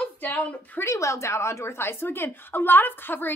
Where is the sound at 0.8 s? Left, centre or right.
Left.